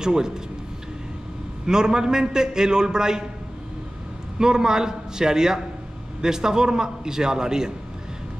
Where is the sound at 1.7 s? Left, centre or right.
Centre.